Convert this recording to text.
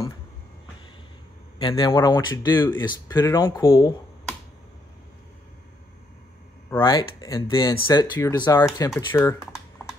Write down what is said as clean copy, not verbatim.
And then what I want you to do is put it on cool, right? And then set it to your desired temperature.